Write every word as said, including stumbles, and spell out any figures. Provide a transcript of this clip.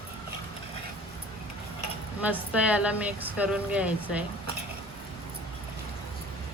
मस्त याला मिक्स करून घ्यायचं आहे.